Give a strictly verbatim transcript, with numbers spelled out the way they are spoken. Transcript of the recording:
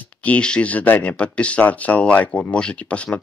Простейшие задания: подписаться, лайк, вот можете посмотреть.